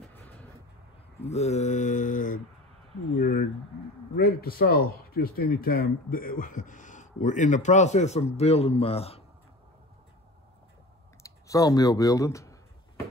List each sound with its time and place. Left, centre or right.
0.1 s vehicle: centre
1.2 s mantra: left
3.2 s a sound: left
4.2 s speech: left
11.2 s speech: centre